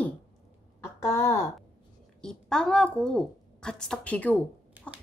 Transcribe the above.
아까 이 빵하고 같이 딱 비교.